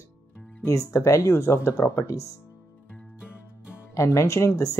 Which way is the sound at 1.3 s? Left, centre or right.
Left.